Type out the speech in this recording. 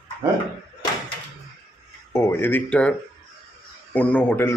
হ্যাঁ, ও এদিকটা অন্য হোটেল।